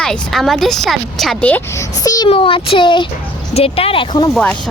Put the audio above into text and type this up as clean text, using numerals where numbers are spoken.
Guys, আমাদের ছাদে সিমও আছে, যেটার এখনো বয়স।